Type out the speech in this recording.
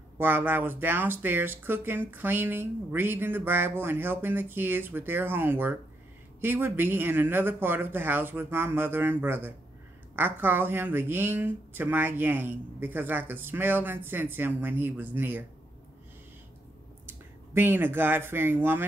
While I was downstairs cooking, cleaning, reading the Bible, and helping the kids with their homework, he would be in another part of the house with my mother and brother. I call him the yin to my yang because I could smell and sense him when he was near. Being a God-fearing woman,